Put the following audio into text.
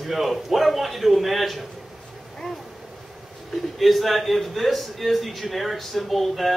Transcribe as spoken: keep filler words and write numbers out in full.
Go. What I want you to imagine is that if this is the generic symbol that